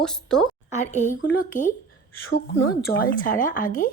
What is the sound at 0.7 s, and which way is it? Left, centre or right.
Speech, left.